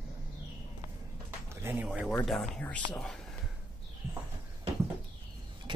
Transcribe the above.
But anyway, we're down here, so.